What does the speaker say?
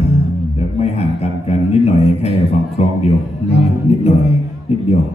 แต่ไม่ห่างกันนิดหน่อยแค่ฝั่งคลองเดียว นิดหน่อยนิดเดียว